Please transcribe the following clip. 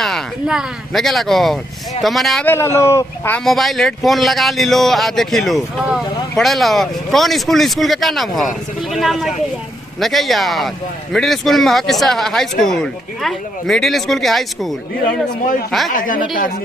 ना। नहीं लागल। तो माने आवे ला लो आ मोबाइल हेडफोन लगा ली लो आ देखी लो, पढ़े लो। कौन स्कूल, स्कूल के का नाम है? स्कूल के नाम है याद। नहीं यार। मिडिल स्कूल में है कि हाई school? Middle school के हाई स्कूल? हाँ?